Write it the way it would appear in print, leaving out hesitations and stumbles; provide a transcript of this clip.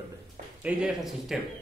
এই যে একটা সিস্টেম।